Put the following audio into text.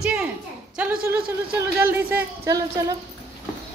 चलो चलो चलो चलो जल्दी से चलो चलो।